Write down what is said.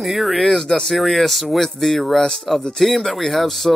Here is Dasarius with the rest of the team that we have so